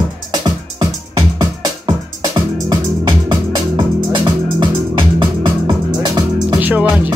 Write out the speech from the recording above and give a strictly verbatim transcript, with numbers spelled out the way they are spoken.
Isho kanje.